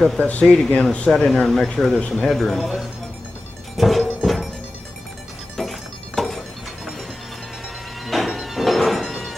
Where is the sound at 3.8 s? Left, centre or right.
Centre.